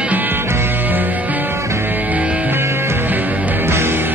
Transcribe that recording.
(no speech)